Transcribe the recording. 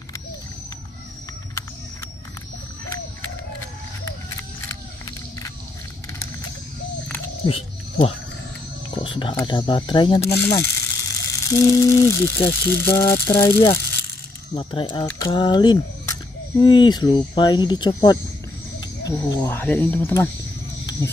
Wih, wah, kok sudah ada baterainya teman-teman. Ih, dikasih baterai dia, baterai alkalin. Wih, lupa ini dicopot. Wah, lihat ini teman-teman. Ini.